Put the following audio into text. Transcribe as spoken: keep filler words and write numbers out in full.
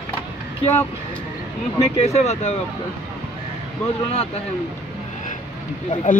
क्या मैं कैसे बताऊँ आपको, बहुत रोना आता है मुझे।